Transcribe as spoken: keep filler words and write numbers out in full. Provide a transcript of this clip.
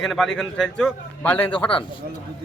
এখানে বালি এখানে ফেলছো, বালিটা কিন্তু হটান।